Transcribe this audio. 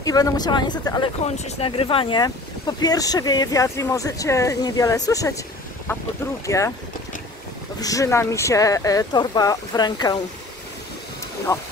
I będę musiała niestety, ale kończyć nagrywanie. Po pierwsze wieje wiatr i możecie niewiele słyszeć, a po drugie wrzyna mi się torba w rękę. No.